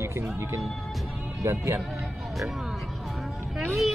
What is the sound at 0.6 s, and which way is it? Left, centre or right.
Music, centre.